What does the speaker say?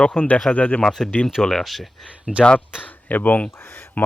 তখন দেখা যায় যে মাছের ডিম চলে আসে। জাত এবং।